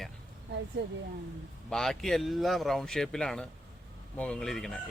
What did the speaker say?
അത് ശരിയാണ്. ബാക്കി എല്ലാം റൗണ്ട് ഷേപ്പിലാണ് മുഖങ്ങളിരിക്കണേ.